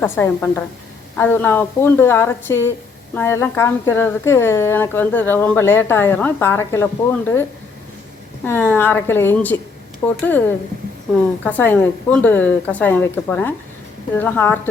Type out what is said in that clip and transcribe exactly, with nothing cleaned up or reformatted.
கஷாயம் பண்ணுறேன். அது நான் பூண்டு அரைச்சி நான் எல்லாம் காமிக்கிறதுக்கு எனக்கு வந்து ரொம்ப லேட்டாயிரும். இப்போ அரை கிலோ பூண்டு, அரை கிலோ இஞ்சி போட்டு கஷாயம், பூண்டு கஷாயம் வைக்க போகிறேன். இதெல்லாம் ஹார்ட்.